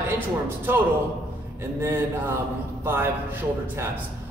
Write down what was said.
Inchworms total, and then 5 shoulder taps.